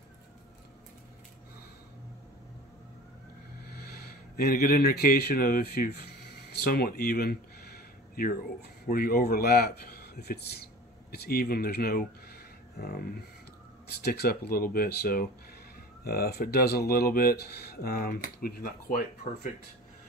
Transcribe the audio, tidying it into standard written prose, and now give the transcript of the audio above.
And a good indication of if you've somewhat even your where you overlap, if it's even, there's no sticks up a little bit. So if it does a little bit, which is not quite perfect.